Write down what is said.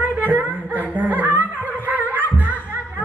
จำได้เลยนะ